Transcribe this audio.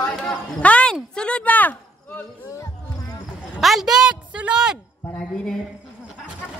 Han, sulod ba? Aldek, sulod. Panaginip.